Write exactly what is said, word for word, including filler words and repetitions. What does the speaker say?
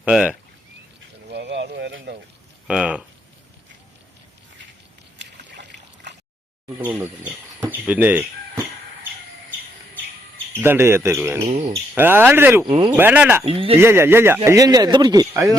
ഏ ആ. പിന്നെ ഇതാണ്ട് തരൂ ഞാൻ. അതാണ്ട് തരൂ. വേണ്ട വേണ്ട, ഇല്ല ഇല്ല ഇല്ല ഇല്ല ഇല്ല ഇല്ല, ഇത് പിടിക്ക്.